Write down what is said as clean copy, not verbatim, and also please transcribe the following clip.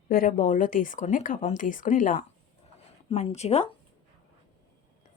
వేరే బౌల్లో తీసుకొని కవ్వం తీసుకొని ఇలా మంచిగా.